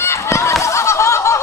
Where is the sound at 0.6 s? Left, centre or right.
Left.